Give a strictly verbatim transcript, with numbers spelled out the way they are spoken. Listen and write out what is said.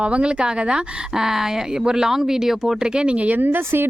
அவங்களுக்காக தான் ஆஹ், ஒரு லாங் வீடியோ போட்டிருக்கேன். நீங்கள் எந்த சீடு.